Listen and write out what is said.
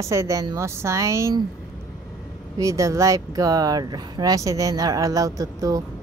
Resident must sign with the lifeguard. Residents are allowed to two.